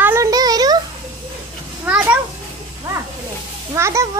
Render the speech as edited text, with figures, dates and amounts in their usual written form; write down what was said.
ആളുണ്ട്, വരൂ. മാധവ്, മാധവ്.